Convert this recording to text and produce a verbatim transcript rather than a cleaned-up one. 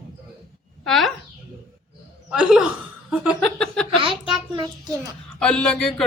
ಆ ಅಲ್ಲ. ಕಟ್ ಮಾಡ್ತೀನಿ. ಅಲ್ಲಂಗೆ.